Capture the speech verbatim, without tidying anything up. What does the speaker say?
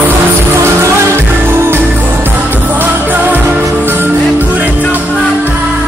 Eppure.